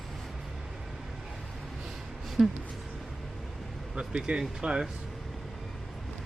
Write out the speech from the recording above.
Must be getting close.